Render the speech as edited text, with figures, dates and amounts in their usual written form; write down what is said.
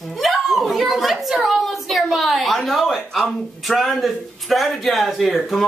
No! Your lips are almost near mine. I know it. I'm trying to strategize here. Come